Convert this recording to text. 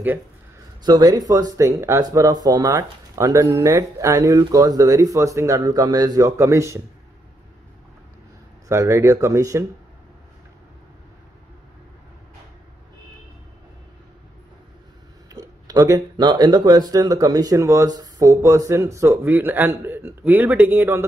Okay, so very first thing, as per our format, under net annual cost, the very first thing that will come is your commission. So I'll write your commission. Okay, now in the question the commission was 4%. So we will be taking it on the